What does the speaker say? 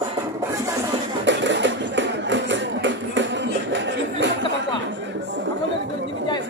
Li ñu ko defal quoi, xam nga léegi ñu ngi jaay.